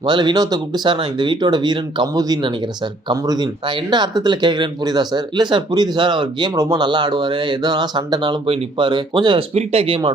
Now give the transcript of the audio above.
முதல்ல வினோத்தை கூப்பிட்டு, சார் நான் இந்த வீட்டோட வீரன் கம்ருதீன் நினைக்கிறேன் சார். கம்ருதீன் நான் என்ன அர்த்தத்தில் கேட்குறேன்னு புரியுதா சார்? இல்லை சார் புரியுது சார். அவர் கேம் ரொம்ப நல்லா ஆடுவார், எதனா சண்டைனாலும் போய் நிற்பாரு, கொஞ்சம் ஸ்பிரிட்டாக கேம்.